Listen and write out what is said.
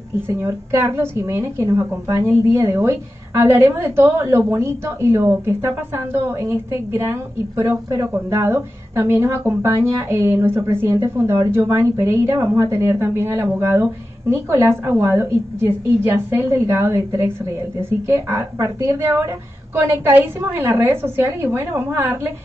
El señor Carlos Jiménez, que nos acompaña el día de hoy. Hablaremos de todo lo bonito y lo que está pasando en este gran y próspero condado. También nos acompaña nuestro presidente fundador Giovanni Pereira. Vamos a tener también al abogado Nicolás Aguado y Yacel Delgado de Trex Realty. Así que a partir de ahora, conectadísimos en las redes sociales y bueno, vamos a darle.